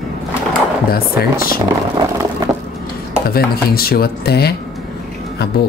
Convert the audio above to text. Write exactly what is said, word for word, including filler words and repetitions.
Dá certinho. Tá vendo que encheu até a boca?